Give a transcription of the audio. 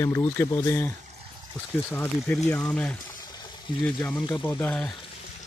अमरूद के पौधे हैं, उसके साथ ही फिर ये आम है, ये जामुन का पौधा है।